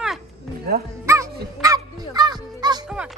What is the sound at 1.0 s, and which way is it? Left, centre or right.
Music, centre.